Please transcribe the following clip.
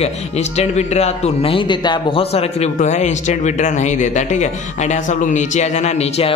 Instant withdraw तो नहीं देता है, बहुत सारा क्रिप्टो है इंस्टेंट विड्रा नहीं देता, ठीक है। एंड यहाँ सब लोग नीचे आ जाना, नीचे आने।